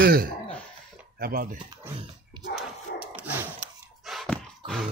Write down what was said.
How about that?